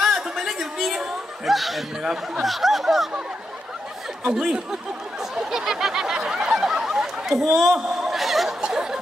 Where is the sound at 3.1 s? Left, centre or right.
Centre.